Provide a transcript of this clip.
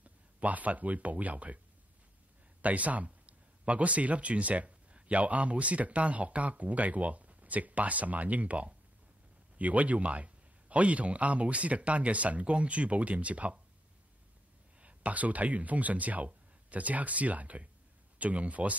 話佛會保佑佢。第三，話嗰四粒鑽石由阿姆斯特丹學家估計過，值80萬英鎊。如果要賣，可以同阿姆斯特丹嘅神光珠寶店接洽。白素睇完封信之後，就即刻撕爛佢，仲用火。